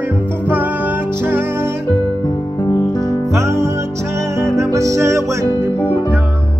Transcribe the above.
Fache, fache na mashe weni.